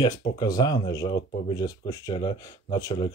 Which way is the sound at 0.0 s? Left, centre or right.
Centre.